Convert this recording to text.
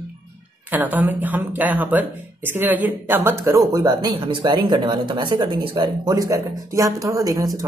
है ना। तो हम क्या यहाँ पर इसकी जगह ये या मत करो, कोई बात नहीं, हम स्क्वायरिंग करने वाले हैं तो हम ऐसे कर देंगे squaring, whole square कर। तो यहाँ पे थोड़ा सा देखने से।